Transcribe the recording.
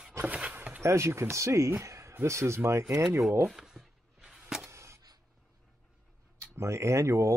As you can see, this is my annual